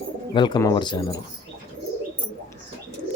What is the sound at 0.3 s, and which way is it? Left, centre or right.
Speech, centre.